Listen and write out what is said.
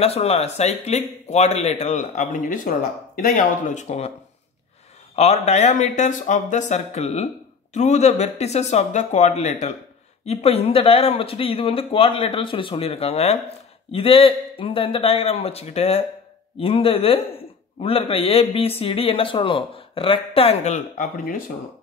என்ன சொல்லலாம்? Cyclic quadrilateral அப்படின்னு சொல்லி சொல்லலாம். இதை ஞாபகத்தில் வச்சுக்கோங்க. Are diameters of the circle through the vertices of the quadrilateral. இப்போ இந்த டயக்ராம் வச்சுட்டு இது வந்து குவாட்ரிலேட்டரல் சொல்லியிருக்காங்க. இதே இந்த டயக்ராம் வச்சுக்கிட்டு இந்த இது உள்ள இருக்கிற ABCD என்ன சொல்லணும்? ரெக்டாங்கிள் அப்படின்னு சொல்லி சொல்லணும்.